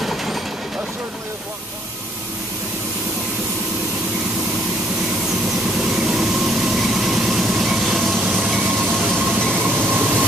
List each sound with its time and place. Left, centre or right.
0.0 s train: centre
5.8 s vehicle: centre
8.9 s vehicle: centre
9.5 s train: right